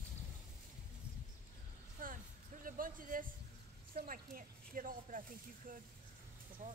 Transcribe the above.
Hun, there's a bunch of this. Some I can't get off, but I think you could. The bark.